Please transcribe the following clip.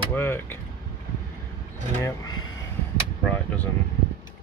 Work. Yep. Right, doesn't.